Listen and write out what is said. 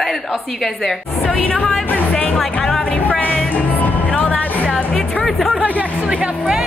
Excited. I'll see you guys there. So you know how I've been saying like I don't have any friends and all that stuff. It turns out I actually have friends.